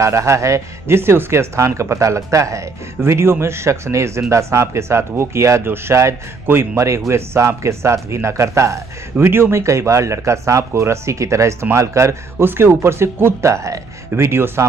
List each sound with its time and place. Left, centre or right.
0.0 s a man's voice: right